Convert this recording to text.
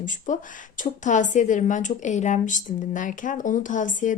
Bu. Çok tavsiye ederim. Ben çok eğlenmiştim dinlerken. Onu tavsiye